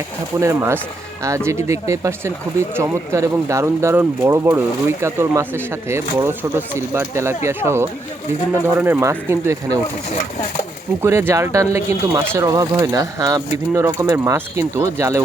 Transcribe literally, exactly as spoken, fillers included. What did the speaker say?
থাপনের মাছ, যেটি দেখতেই পাচ্ছেন খুবই চমৎকার এবং দারুণ দারুণ বড় বড় রুই কাতল মাছের সাথে বড় ছোট সিলভার তেলাপিয়া সহ বিভিন্ন ধরনের মাছ কিন্তু এখানে উঠেছে। পুকুরে জাল টানলে কিন্তু মাছের অভাব হয় না, বিভিন্ন রকমের মাছ কিন্তু জালে।